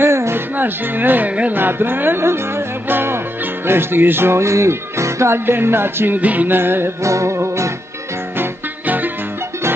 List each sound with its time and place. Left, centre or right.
0.0 s music: right
0.6 s speech: right
1.5 s music: right
3.6 s speech: right
7.0 s music: right
8.4 s music: right